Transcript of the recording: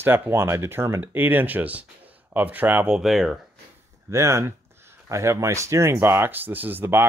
Step one, I determined 8 inches of travel there. Then I have my steering box. This is the box.